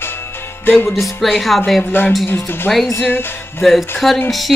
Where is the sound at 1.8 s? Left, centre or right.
Left.